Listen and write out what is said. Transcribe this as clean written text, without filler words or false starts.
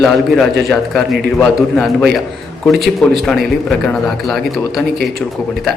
ಲಾಲ್ಬಿ ರಾಜ ಜಾತ್ಕಾರ್ ನೀಡಿರುವ ದೂರಿನ ಅನ್ವಯ ಕುಡಚಿ ಪೊಲೀಸ್ ಠಾಣೆಯಲ್ಲಿ ಪ್ರಕರಣ ದಾಖಲಾಗಿದ್ದು, ತನಿಖೆ ಚುರುಕುಗೊಂಡಿದೆ.